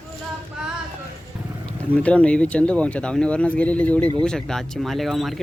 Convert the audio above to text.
तर मित्रांनो, ही बी चंदूभाऊच्या धावणीवरनंच गेलेली जोडी बघू शकता आजची मालेगाव मार्केट.